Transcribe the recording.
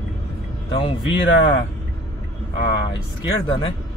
Então vira à esquerda, né?